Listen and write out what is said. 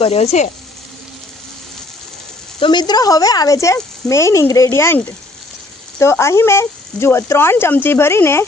કર્યો છે. તો મિત્રો, હવે આવે છે મેઇન ઇન્ગ્રેડિયન્ટ. તો અહીં મેં જુઓ 3 ચમચી ભરીને.